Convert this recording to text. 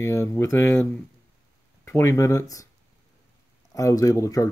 And within 20 minutes, I was able to charge.